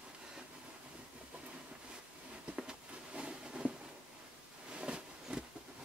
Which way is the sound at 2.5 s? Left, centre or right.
Right.